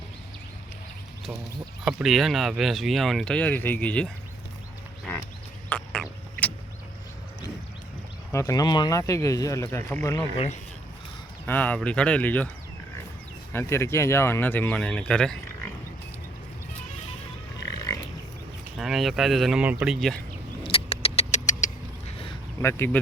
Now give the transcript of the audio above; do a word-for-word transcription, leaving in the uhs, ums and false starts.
તો આપણી હે ને આ ભેંસ વિયાવાની તૈયારી થઈ ગઈ છે. હવે નંબર નાખી ગઈ છે એટલે કાંઈ ખબર ન પડે. હા, આપણી ખડેલી જો. અત્યારે ક્યાં જવાનું નથી મને એને ઘરે. આને જો કાયદેસર નંબર પડી ગયા. બાકી.